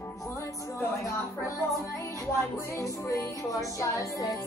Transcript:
Going off ripple. 1, 2, 3, 4, 5, 6,